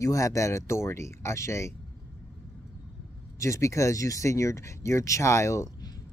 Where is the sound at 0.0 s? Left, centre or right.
Left.